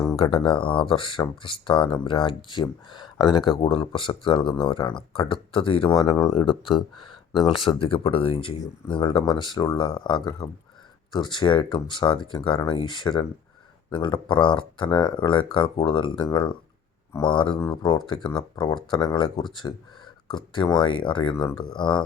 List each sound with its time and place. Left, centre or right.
0.0 s speech: centre